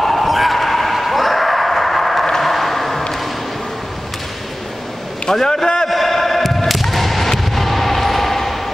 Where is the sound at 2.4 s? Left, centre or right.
Centre.